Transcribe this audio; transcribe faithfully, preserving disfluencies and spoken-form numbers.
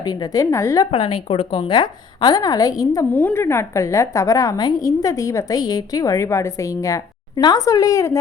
அப்படின்றது நல்ல பலனை கொடுக்குங்க. அதனால் இந்த மூன்று நாட்களில் தவறாமல் இந்த தீபத்தை ஏற்றி வழிபாடு செய்யுங்க. நான் சொல்லியிருந்த.